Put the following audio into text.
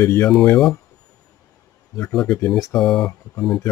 Nueva, ya que la que tiene está totalmente